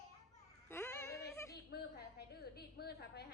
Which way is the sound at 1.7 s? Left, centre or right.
Left.